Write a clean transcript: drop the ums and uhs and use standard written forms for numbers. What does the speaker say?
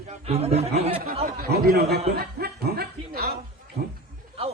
เบิ่ง เบิ่ง เอา เอา พี่น้องครับ เบิ่ง เอา เอา